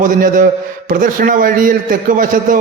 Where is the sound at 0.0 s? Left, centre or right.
Right.